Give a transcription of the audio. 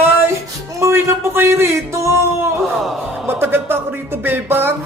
Umuwi na po kayo rito. Matagal pa ako rito, Bebang.